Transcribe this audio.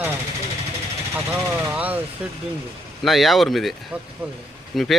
Shed ఉంది. నా yeah ఊరు మీది? కొత్తపల్లి. మీ పేరు?